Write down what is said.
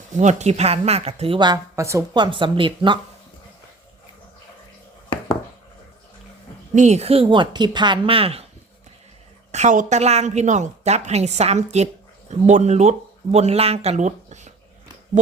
งวดที่ผ่านมาก็ถือว่าประสบความสำเร็จเนาะ นี่คืองวดที่ผ่านมา เข้าตารางพี่น้อง จับให้ 37 บนหลุด บนล่างกะหลุด